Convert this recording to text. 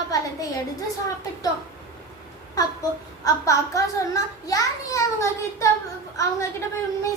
பழத்தை எடுத்து சாப்பிட்டோம். அப்போ அக்கா சொன்னா, ஏன் நீ அவங்க கிட்ட போய் உண்மை